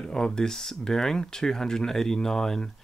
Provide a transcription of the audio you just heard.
Of this bearing, 289.